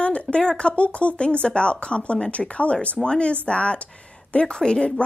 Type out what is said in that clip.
And there are a couple cool things about complementary colors. One is that they're created